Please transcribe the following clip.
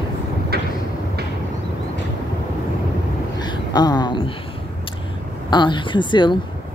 Concealer.